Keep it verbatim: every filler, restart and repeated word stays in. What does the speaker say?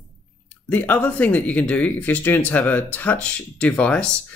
The other thing that you can do if your students have a touch device